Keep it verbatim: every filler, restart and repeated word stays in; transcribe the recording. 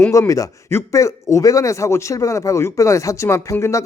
겁니다. 육백, 오백 원에 사고 칠백 원에 팔고 육백 원에 샀지만 평균 단가.